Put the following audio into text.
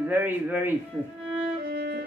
Very, very.